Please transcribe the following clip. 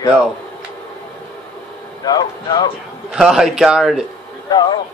No. No, no. I carried it. No.